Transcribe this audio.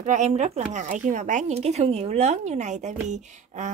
Ra em rất là ngại khi mà bán những cái thương hiệu lớn như này, tại vì.